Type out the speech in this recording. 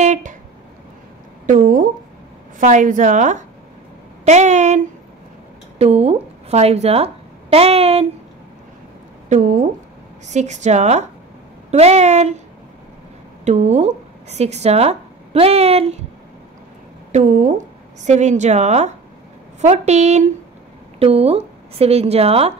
8, 2 5 za 10, 2 5 za 10, 2 6 za 12, 2 6 za 12, 2 7 za 14, 2 7 za.